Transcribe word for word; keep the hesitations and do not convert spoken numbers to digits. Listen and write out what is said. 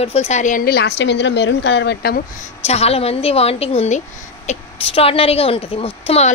Beautiful sari అండి. Last time ఇందులో maroon colour పెట్టాము, చాలా మంది వాంటింగ్ ఉంది. ఎక్స్ట్రాడినరీగా ఉంటుంది మొత్తం.